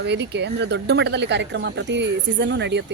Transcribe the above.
ವೇದಿಕೆ ಅಂದರೆ ದೊಡ್ಡ ಮಟ್ಟದಲ್ಲಿ ಕಾರ್ಯಕ್ರಮ ಪ್ರತಿ ಸೀಸನ್ನು ನಡೆಯುತ್ತೆ.